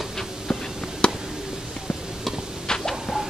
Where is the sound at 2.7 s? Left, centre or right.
Centre.